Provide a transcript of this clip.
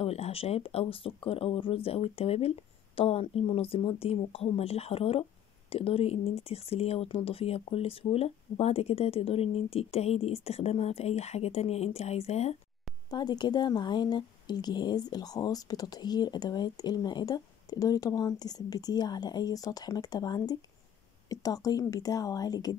أو الأعشاب أو السكر أو الرز أو التوابل. طبعا المنظمات دي مقاومة للحرارة، تقدري ان انت تغسليها وتنضفيها بكل سهولة، وبعد كده تقدري ان انت تعيدي استخدامها في اي حاجة تانية انت عايزاها. بعد كده معانا الجهاز الخاص بتطهير أدوات المائدة، تقدري طبعا تثبتيه على اي سطح مكتب عندك. التعقيم بتاعه عالي جدا.